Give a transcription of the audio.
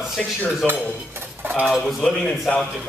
6 years old, was living in South Dakota.